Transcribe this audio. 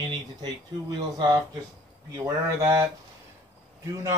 You need to take two wheels off, just be aware of that. Do not